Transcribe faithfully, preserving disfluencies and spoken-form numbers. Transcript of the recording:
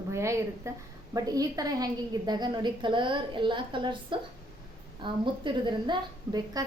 ಭಯ ಇರುತ್ತೆ. ಬಟ್ ಈ ಥರ ಹ್ಯಾಂಗಿಂಗ್ ಇದ್ದಾಗ ನೋಡಿ, ಕಲರ್ ಎಲ್ಲ ಕಲರ್ಸು ಮುತ್ತಿರೋದ್ರಿಂದ ಬೇಕಾದ.